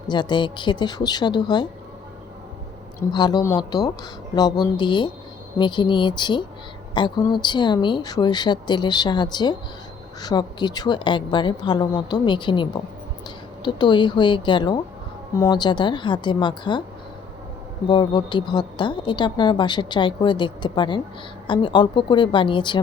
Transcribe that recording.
যাতে খেতে সুস্বাদু হয়। ভালো মতো লবণ দিয়ে মেখে নিয়েছি। এখন হচ্ছে আমি সরিষার তেলের সাহায্যে সব কিছু একবারে ভালো মতো মেখে নিব। তো তৈরি হয়ে গেল মজাদার হাতে মাখা বরবটি ভর্তা। এটা আপনারা বাসায় ট্রাই করে দেখতে পারেন। আমি অল্প করে বানিয়েছিলাম।